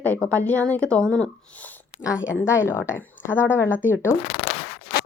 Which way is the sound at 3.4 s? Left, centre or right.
Left.